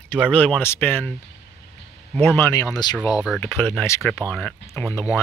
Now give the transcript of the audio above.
Do I really want to spend more money on this revolver to put a nice grip on it when the one